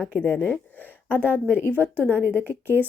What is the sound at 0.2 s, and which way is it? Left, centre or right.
Speech, left.